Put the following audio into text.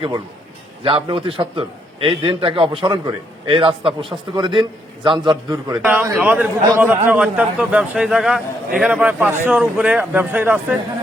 বলবো যে আপনি অতি সত্বর এই ড্রেনটাকে অপসারণ করে এই রাস্তা প্রশস্ত করে দিন, যানজট দূর করে দিন। আমাদের গুটকা বাজারটা অত্যন্ত ব্যবসায়ী জায়গা, এখানে প্রায় 500-র উপরে ব্যবসায়ীরা আছে।